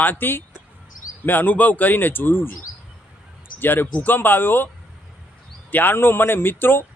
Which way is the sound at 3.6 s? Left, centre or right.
Left.